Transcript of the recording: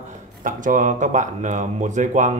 tặng cho các bạn một dây quang.